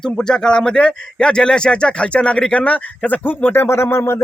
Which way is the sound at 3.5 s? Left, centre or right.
Left.